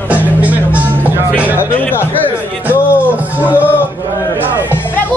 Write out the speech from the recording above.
Primero. Sí, pregunta. 3, 2, 1.